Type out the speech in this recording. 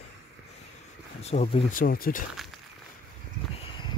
That's all been sorted.